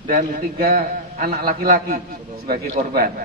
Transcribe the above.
Dan 3 anak laki-laki sebagai korban.